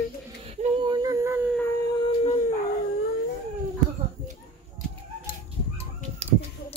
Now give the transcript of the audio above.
No, no, no, no, no, no.